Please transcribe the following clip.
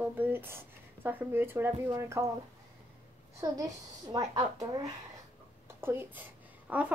Boots, soccer boots, whatever you want to call them. So this is my outdoor cleats. I don't know if